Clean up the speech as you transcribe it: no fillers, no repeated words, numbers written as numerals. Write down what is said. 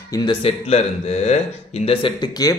இந்த செட்ல இருந்து இந்த செட்டுக்கே.